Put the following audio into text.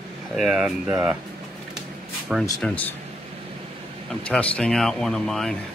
And for instance, I'm testing out one of mine.